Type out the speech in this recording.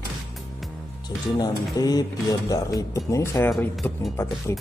Jadi nanti biar tidak ribet nih, saya ribet nih pakai.